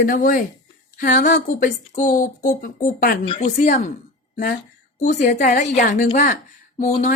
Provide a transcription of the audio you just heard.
นะเว้ย หาว่ากูไปกูปั่นกูเสี้ยมนะ กูเสียใจแล้วอีกอย่างหนึ่งว่าหมูน้อย